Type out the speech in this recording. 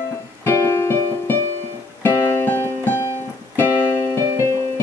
(no speech)